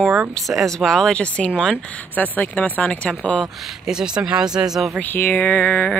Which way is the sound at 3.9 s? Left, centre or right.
Centre.